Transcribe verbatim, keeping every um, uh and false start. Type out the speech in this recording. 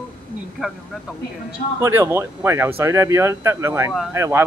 勉強用得到嘅。不過呢度冇冇人游水咧，變咗得兩個人喺度玩。